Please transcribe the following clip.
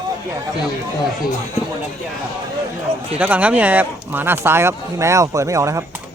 4-4 4 เท่ากันครับพี่แอบมาหน้าซ้ายครับพี่แมวเปิดไม่ออกนะครับ